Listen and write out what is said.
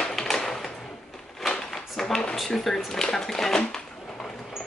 So about 2/3 of a cup again.